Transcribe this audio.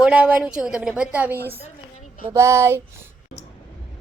કોણ આવવાનું છે હું તમને બતાવીશ. બાય.